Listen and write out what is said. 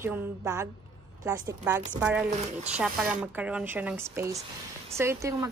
Yung bag, plastic bags, para lumiit siya, para magkaroon siya ng space. So, ito yung